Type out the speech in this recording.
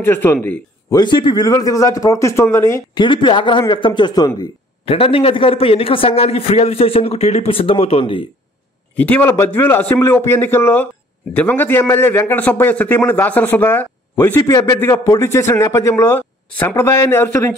చేస్తోంది. వైసీపీ విలువలు దిగజార్చి ప్రవర్తిస్తోందని టీడీపీ ఆగ్రహం వ్యక్తం చేస్తోంది. రిటర్నింగ్ అధికారిపై ఎన్నికల సంఘానికి ఫిర్యాదు చేసేందుకు టీడీపీ సిద్దమవుతోంది. ఇటీవల బద్వేలు అసెంబ్లీ ఉప ఎన్నికల్లో దివంగత ఎమ్మెల్యే వెంకట సుబ్బయ్య సతీమణి దాసరి సుధ వైసీపీ అభ్యర్థిగా పోటీ చేసిన నేపథ్యంలో సంప్రదాయాన్ని అనుసరించి